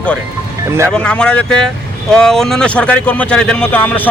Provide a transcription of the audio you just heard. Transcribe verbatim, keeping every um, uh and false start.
করে এবং আমরা যাতে অন্যান্য সরকারি কর্মচারীদের মতো আমরা।